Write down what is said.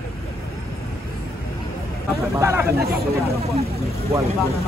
Kapab konsole pouvwa l.